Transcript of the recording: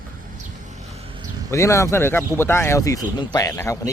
วันนี้เรานำเสนอกับคูโบต้า L4018 นะครับคันนี้